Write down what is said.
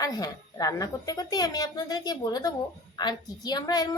আর হ্যাঁ, রান্না করতে করতে আমি আপনাদেরকে বলে দেবো আর কি কি আমরা এর।